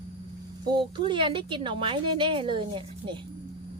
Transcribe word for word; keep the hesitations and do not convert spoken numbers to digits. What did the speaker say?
ปลูกทุเรียนได้กินหน่อไม้แน่ๆเลยเนี่ยนี่